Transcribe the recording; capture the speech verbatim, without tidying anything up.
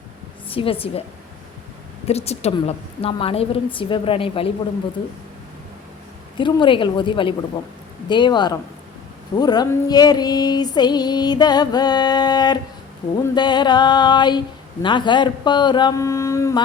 சிவ சிவ. திருச்சிற்றம்பலம். நாம் அனைவரும் சிவபிரானை வழிபடும்போது திருமுறைகள் ஓதி வழிபடுவோம். தேவாரம். புறம் எரி செய்தவர் பூந்தராய் நகர்ப்புறம்.